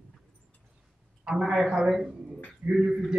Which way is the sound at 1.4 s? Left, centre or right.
Centre.